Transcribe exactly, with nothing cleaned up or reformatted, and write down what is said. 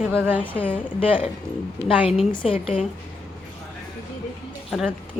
हे बघा, असे डायनिंग सेट आहे. परत.